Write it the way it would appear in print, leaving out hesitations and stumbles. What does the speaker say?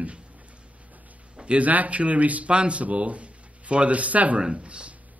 Is actually responsible for the severance.